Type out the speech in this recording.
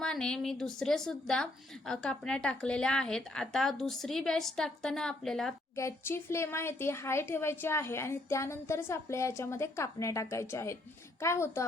मी दुसरेसुद्धा कापण्या टाकलेल्या आहेत. आता दुसरी बॅच टाकताना आपल्याला गॅसची फ्लेम आहे ती हाय ठेवायची आहे आणि त्यानंतरच आपल्या याच्यामध्ये कापण्या टाकायच्या आहेत. काय होतं?